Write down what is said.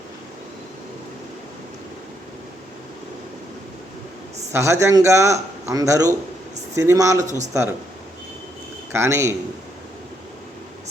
సహజంగా అందరూ సినిమాలు చూస్తారు, కానీ.